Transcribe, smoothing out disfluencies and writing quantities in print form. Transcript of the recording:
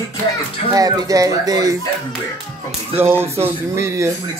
Happy Daddy Days to the whole social media.